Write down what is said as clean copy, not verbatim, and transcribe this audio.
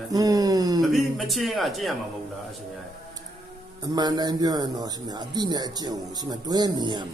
မပြီးမချင်းကကျင့်ရမှာမဟုတ်လားအရှင်ရ။ အမှန်တိုင်းပြောရင်တော့ရှင်အတိနဲ့အကျင့်ကိုရှင်တွဲမြင်ရ။